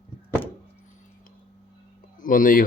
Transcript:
Вони.